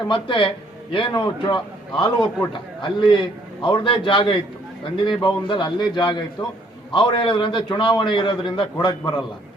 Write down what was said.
ಮತ್ತೆ ಏನು ಹಾಲು ಒಕ್ಕೂಟ ಅಲ್ಲಿ ಅವ್ರದ್ದೇ ಜಾಗ ಇತ್ತು, ನಂದಿನಿ ಭವನದಲ್ಲಿ ಅಲ್ಲೇ ಜಾಗ ಇತ್ತು. ಅವ್ರು ಹೇಳಿದ್ರಂತೆ ಚುನಾವಣೆ ಇರೋದ್ರಿಂದ ಕೊಡಕ್ಕೆ ಬರಲ್ಲ.